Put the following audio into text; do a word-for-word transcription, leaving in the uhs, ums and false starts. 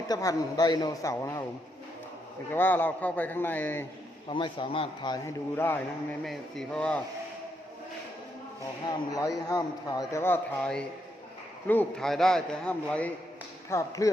พิธภัณฑ์ไดโนเสาร์นะครับผม แต่ว่าเราเข้าไปข้างในเราไม่สามารถถ่ายให้ดูได้นะแม่แม่ซีเพราะว่า เขาห้ามไลฟ์ห้ามถ่ายแต่ว่าถ่าย รูปถ่ายได้แต่ห้ามไลฟ์คาบเคลื่อน